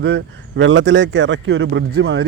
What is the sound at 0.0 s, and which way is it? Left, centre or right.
Speech, right.